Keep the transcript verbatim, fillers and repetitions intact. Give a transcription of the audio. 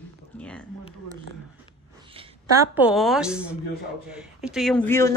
Yan. Tapos, ito yung view.